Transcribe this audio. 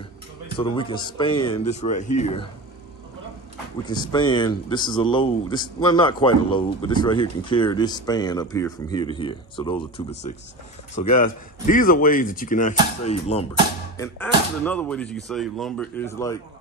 So that we can span this right here. We can span, this is a load, this, well, not quite a load, but this right here can carry this span up here from here to here. So those are 2x6. So guys, these are ways that you can actually save lumber. And actually another way that you can save lumber is like